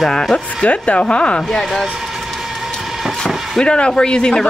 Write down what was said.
That looks good though, huh? Yeah, it does. We don't know if we're using the